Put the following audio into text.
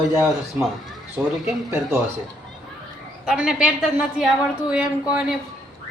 જાય ચશ્મા. સોરી, કેમ પહેરતો હશે? તમને પહેરતા જ નથી આવડતું એમ કોને.